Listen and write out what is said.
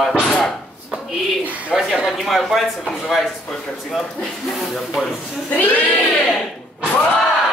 Так, и давайте я поднимаю пальцы, вы называете, сколько цифр. Я понял. 3, 2,